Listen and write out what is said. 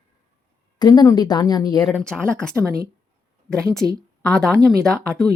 క్రింద నుండి ధాన్యాన్ని ఏరడం చాలా కష్టమని గ్రహించి ఆ ధాన్యం మీద అటూ.